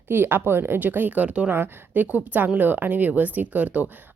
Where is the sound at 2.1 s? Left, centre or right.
Right.